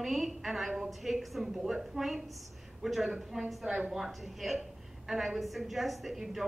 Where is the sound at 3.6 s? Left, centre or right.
Right.